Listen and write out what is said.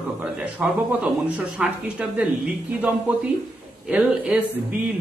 করা যায়। সর্বপ্রথম 1960 খ্রিস্টাব্দে লিকি দম্পতি LSB।